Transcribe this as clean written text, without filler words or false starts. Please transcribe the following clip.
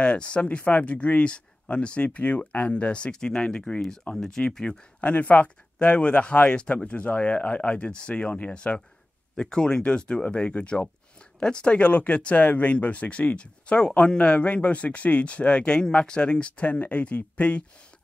75 degrees on the CPU and 69 degrees on the GPU. And in fact, they were the highest temperatures I did see on here. So the cooling does do a very good job. Let's take a look at Rainbow Six Siege. So on Rainbow Six Siege, again, max settings 1080p.